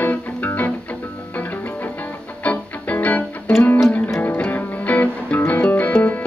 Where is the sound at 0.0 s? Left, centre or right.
Left.